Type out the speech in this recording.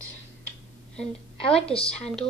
And I like this handle.